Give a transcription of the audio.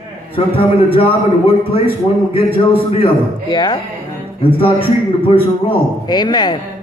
Sometime in the job, in the workplace, one will get jealous of the other. Yeah. And start treating the person wrong. Amen.